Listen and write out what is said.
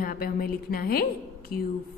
यहाँ पे हमें लिखना है Q।